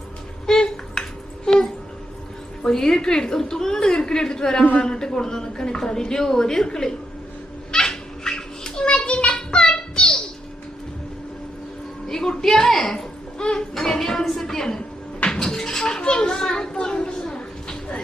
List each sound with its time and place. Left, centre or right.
0.5 s a sound: centre
2.6 s a woman's voice: centre
7.7 s cat: centre
8.8 s child singing: left
12.1 s music: centre
13.4 s music: left
13.7 s a sound: centre
14.4 s a woman's voice: centre
15.3 s music: centre
16.0 s children playing: left
16.7 s a sound: left